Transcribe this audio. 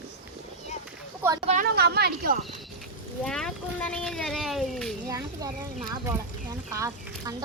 கொண்டு போனா உங்க அம்மா அடிக்கும். எனக்கும் தானேங்க தெரியாது. எனக்கு தெரியாது, நான் போல. எனக்கு அந்த.